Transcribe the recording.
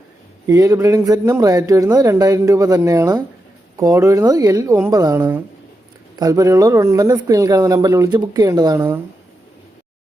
ഈ ഒരു breeding സെറ്റിനും rate വരുന്നത് 2000 രൂപ തന്നെയാണ്. കോഡ് വരുന്നത് L9 ആണ്. താല്പര്യമുള്ളവർ ഉടൻ തന്നെ സ്ക്രീനിൽ കാണുന്ന നമ്പറിൽ വിളിച്ച് ബുക്ക് ചെയ്യേണ്ടതാണ്.